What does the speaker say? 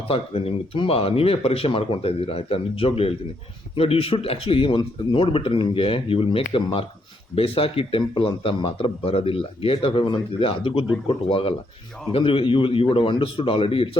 ಅರ್ಥ ಆಗ್ತದೆ ನಿಮ್ಗೆ ತುಂಬ. ನೀವೇ ಪರೀಕ್ಷೆ ಮಾಡ್ಕೊತಾ ಇದ್ದೀರಾ, ಆಯಿತಾ? ನಿಜವಾಗ್ಲೂ ಹೇಳ್ತೀನಿ. But you should actually ಒಂದು ನೋಡಿಬಿಟ್ರೆ ನಿಮಗೆ you will make a mark. Baisakhi temple ಅಂತ ಮಾತ್ರ ಬರೋದಿಲ್ಲ. ಗೇಟ್ ಆಫ್ ಹೆವನ್ ಅಂತಿದೆ, ಅದಕ್ಕೂ ದುಡ್ಡು ಕೊಟ್ಟು ಹೋಗಲ್ಲ. ಯಾಕಂದರೆ you would understood already it's.